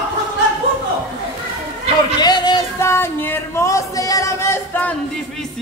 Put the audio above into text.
Porque eres tan hermosa y a la vez tan difícil.